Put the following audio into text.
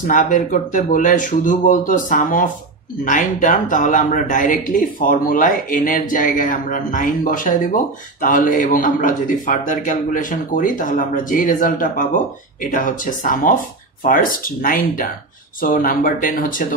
না বের করতে বলে শুধু বলতো সাম অফ 9 টার্ম, তাহলে আমরা ডাইরেক্টলি ফর্মুলায় এন এর জায়গায় আমরা 9 বসায় দিব। তাহলে এবং আমরা যদি ফার্দার ক্যালকুলেশন করি, তাহলে আমরা যেই রেজাল্টটা পাবো, এটা হচ্ছে sum of first 9 term. So number 10 হচ্ছে।